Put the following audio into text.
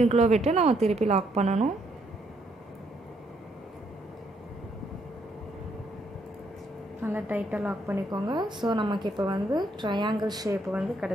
Glow விட்டு நம்ம திருப்பி லாக் பண்ணணும். நல்லா டைட்டாக லாக் பண்ணிக்கோங்க. ஸோ நமக்கு இப்போ வந்து ட்ரையாங்கிள் ஷேப் வந்து.